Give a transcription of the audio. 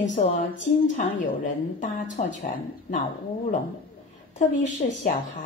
听说经常有人搭错船闹乌龙，特别是小孩。